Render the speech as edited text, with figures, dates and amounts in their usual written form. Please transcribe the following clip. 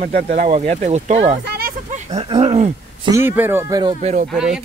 Meterte el agua, que ya te gustó, va. Usar eso, pues. Sí, pero.